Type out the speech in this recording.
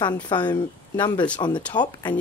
Funfoam numbers on the top, and